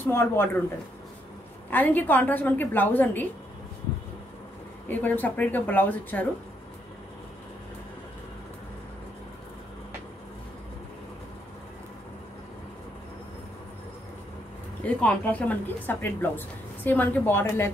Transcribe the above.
Small border ఉంటుంది. And దీనికి contrast మనకి బ్లౌజ్ అండి. ఇది కొంచెం సపరేట్గా బ్లౌజ్ ఇచ్చారు. ఇది కాంట్రాస్ట్లో మనకి separate blouse. Same మనకి బార్డర్ ఎలా